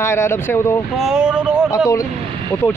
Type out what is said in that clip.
Hai là đâm xe ô tô. Ô tô.